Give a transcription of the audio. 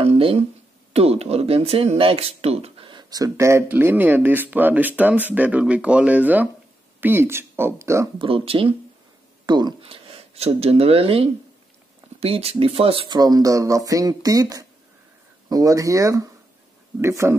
Corresponding tooth, or you can say next tooth. So that linear distance, that will be called as a pitch of the broaching tool. So generally pitch differs from the roughing teeth over here, different.